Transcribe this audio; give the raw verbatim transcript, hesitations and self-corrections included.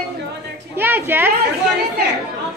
Yeah, Jess. Get in there.